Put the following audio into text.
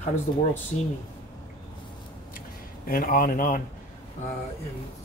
How does the world see me? And on and on. In